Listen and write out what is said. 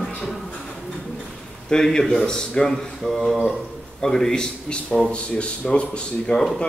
Te iedaras gan agri izpaudusies daudzpusīgā.